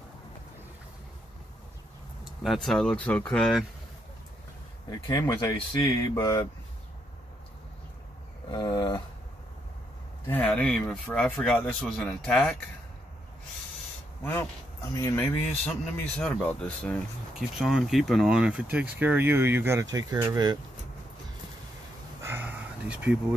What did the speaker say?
That side looks okay. It came with AC, but damn, I didn't even, I forgot this was an attack. Well, I mean, maybe it's something to be said about this thing. It keeps on keeping on. If it takes care of you, you got to take care of it. These people.